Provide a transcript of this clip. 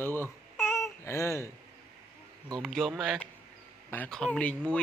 អើងុំយំអាបាទខំលេងមួយ។